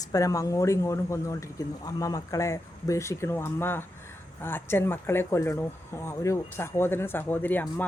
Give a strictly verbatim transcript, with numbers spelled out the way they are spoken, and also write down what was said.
പരസ്പരം അങ്ങോട്ടും ഇങ്ങോട്ടും കൊന്നുകൊണ്ടിരിക്കുന്നു. അമ്മ മക്കളെ ഉപേക്ഷിക്കണു, അമ്മ അച്ഛൻ മക്കളെ കൊല്ലണു, ഒരു സഹോദരൻ സഹോദരി അമ്മ.